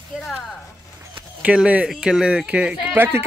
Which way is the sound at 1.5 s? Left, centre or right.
Centre.